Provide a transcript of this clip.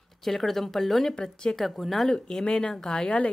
చిలకడ దుంపల్లోని ప్రత్యేక గుణాలు ఏమైనా గాయాలు.